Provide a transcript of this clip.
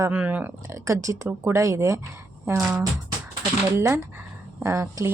ಕಜ್ಜಿತು ಕೂಡ ಇದೆ. ಅದನ್ನೆಲ್ಲ ಕ್ಲೀನ್.